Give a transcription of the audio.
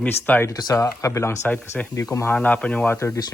Miss tayo dito sa kabilang side kasi hindi ko mahanapan yung water dish.